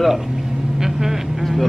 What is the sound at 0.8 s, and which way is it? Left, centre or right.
Vehicle, centre.